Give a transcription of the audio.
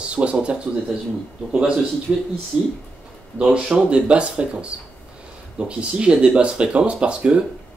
60 Hz aux États-Unis. Donc on va se situer ici, dans le champ des basses fréquences. Donc ici, j'ai des basses fréquences parce que